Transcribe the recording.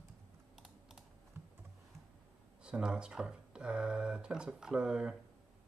So now let's try TensorFlow.